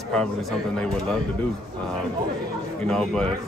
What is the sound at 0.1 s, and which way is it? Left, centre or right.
Speech, centre.